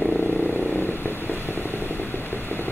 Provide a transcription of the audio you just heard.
(no speech)